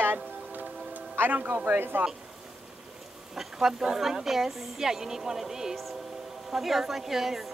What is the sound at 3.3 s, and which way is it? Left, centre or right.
A woman's voice, centre.